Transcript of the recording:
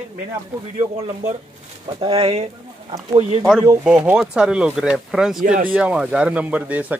मैंने आपको video call number बताया है आपको ये और वीडियो। बहुत सारे लोग रेफरेंस के लिए हम 1000 नंबर दे सकते।